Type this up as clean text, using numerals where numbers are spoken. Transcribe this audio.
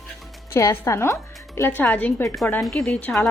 చేస్తాను. ఇలా ఛార్జింగ్ పెట్టుకోవడానికి ఇది చాలా.